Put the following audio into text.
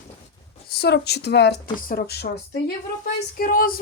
44, 46 європейський розмір.